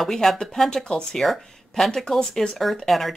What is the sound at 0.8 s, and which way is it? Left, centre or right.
Speech, left.